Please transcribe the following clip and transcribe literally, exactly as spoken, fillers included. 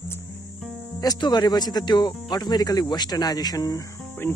यस्तो गरेपछि त त्यो अटोमेटिकली वेस्टर्नाइजेसन।